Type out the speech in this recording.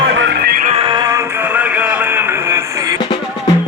கலகலன்னு.